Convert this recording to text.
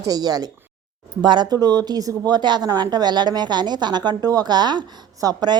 చెయ్యాలి. భరతుడు తీసుకుపోతే అతని వెంట వెళ్ళడమే కానీ తనకంటూ ఒక స్వప్రయోజనం.